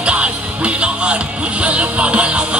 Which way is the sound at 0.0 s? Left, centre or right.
Centre.